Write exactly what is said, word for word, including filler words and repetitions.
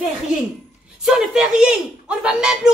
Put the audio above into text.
Fait rien. Si on ne fait rien, on ne va même plus.